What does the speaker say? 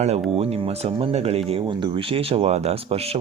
ಆಳವು ನಿಮ್ಮ ಸಂಬಂಧಗಳಿಗೆ ಒಂದು ವಿಶೇಷವಾದ ಸ್ಪರ್ಶ.